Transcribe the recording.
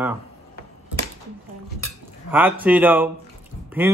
Hot Cheeto, peanut.